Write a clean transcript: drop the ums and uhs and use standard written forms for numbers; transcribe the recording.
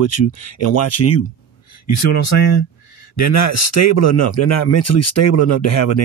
With you and watching you. You see what I'm saying? They're not stable enough. They're not mentally stable enough to have a